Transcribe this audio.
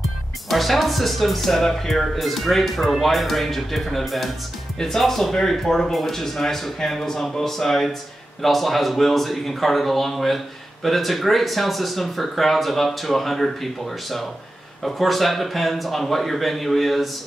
Our sound system setup here is great for a wide range of different events. It's also very portable, which is nice with handles on both sides. It also has wheels that you can cart it along with. But it's a great sound system for crowds of up to 100 people or so. Of course, that depends on what your venue is.